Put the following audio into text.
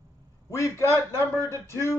We've got number to